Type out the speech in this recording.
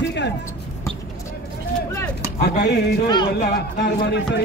Seconds. Agay, wala. Nakuha ni.